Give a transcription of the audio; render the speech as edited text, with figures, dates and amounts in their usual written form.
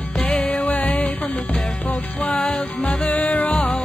Stay away from the fair folks' wiles, mother.